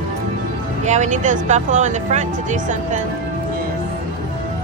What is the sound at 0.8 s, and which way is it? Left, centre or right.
Speech, centre.